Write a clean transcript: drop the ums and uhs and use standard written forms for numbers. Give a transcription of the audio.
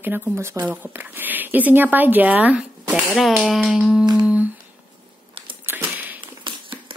Mungkin aku mau bawa koper. Isinya apa aja? Tereng.